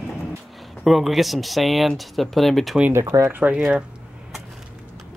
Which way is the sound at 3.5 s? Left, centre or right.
Centre.